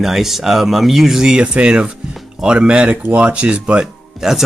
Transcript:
Nice. I'm usually a fan of automatic watches, but that's